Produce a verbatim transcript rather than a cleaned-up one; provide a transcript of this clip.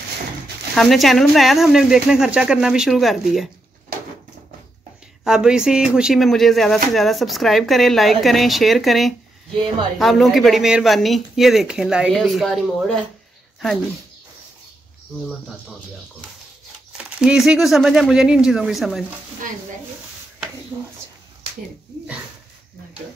हमने चैनल बनाया था, हमने देख लें खर्चा करना भी शुरू कर दिया। अब इसी खुशी में मुझे ज़्यादा से ज़्यादा सब्सक्राइब करें, लाइक करें, शेयर करें। ये हमारी आप लोगों की बड़ी मेहरबानी। ये देखें लाइट भी। ये उसका रिमोट है। हाँ जी, ये मैं बताता हूँ अभी आपको। ये इसी को समझ है, मुझे नहीं इन चीज़ों की समझ।